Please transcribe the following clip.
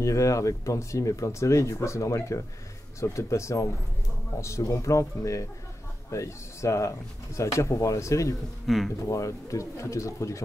Univers avec plein de films et plein de séries, du coup c'est normal que ça soit peut-être passé en second plan, mais bah, ça attire pour voir la série du coup, et pour voir toutes les autres productions.